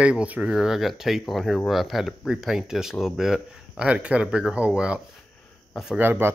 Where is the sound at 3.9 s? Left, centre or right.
Centre.